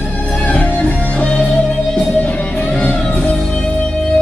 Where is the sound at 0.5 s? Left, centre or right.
Left.